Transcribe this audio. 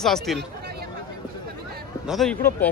असतील. दादा, इकडं.